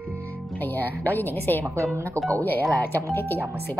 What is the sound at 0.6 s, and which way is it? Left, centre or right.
A woman's voice, left.